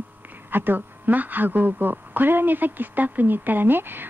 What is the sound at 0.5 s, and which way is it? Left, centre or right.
A woman's voice, right.